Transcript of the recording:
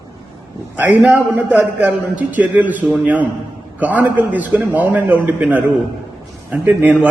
అయినా ఉన్నతాధికారుల నుంచి చర్యలు శూన్యం. కానుకలు తీసుకుని మౌనంగా ఉండిపోయినారు. అంటే నేను.